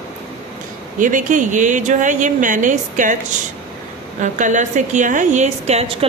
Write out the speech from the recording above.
ये देखिए, ये जो है ये मैंने स्केच कलर से किया है। ये स्केच